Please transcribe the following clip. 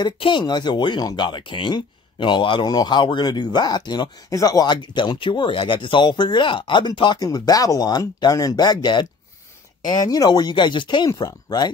A king. I said, well, you don't got a king. You know, I don't know how we're going to do that, you know. He's like, well, don't you worry. I got this all figured out. I've been talking with Babylon down there in Baghdad, and you know where you guys just came from, right?